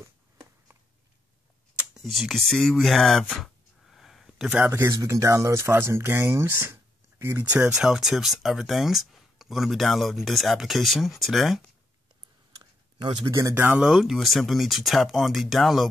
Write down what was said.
As you can see, we have different applications we can download as far as some games, beauty tips, health tips, other things. We're going to be downloading this application today. In order to begin to download, you will simply need to tap on the download